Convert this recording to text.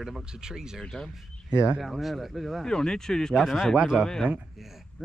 Amongst the trees there, Dan. Yeah. Down there, look at that. You don't need to, just get them Yeah, that's a out. waggler, I think. Yeah.